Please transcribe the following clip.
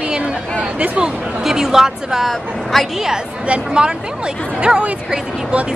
This will give you lots of ideas then for Modern Family, because they're always crazy people at these.